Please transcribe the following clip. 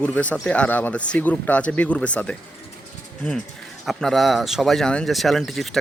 গ্রুপের সাথে, আর আমাদের সি গ্রুপটা আছে বি গ্রুপের সাথে। আপনারা সবাই জানেন যে স্যালেন্টি চিপসটা।